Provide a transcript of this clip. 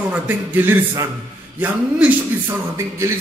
Salona denk gelirsen, yanlış bir salona denk gelirsen.